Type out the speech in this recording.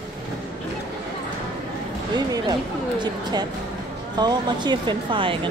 เฮ้ยมีแบบ KitKat เขามาคีบเฟรนช์ฟรายกัน